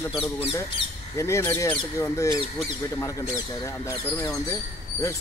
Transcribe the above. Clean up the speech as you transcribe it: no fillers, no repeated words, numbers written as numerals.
தொடர்பு கொண்டு என்னையே நிறைய இடத்துக்கு வந்து கூட்டிகிட்டு போயிட்டு மரக்கன்று வச்சார். அந்த பெருமையை வந்து விவேக்.